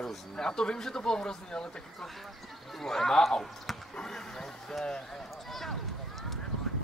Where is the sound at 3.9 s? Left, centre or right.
Centre.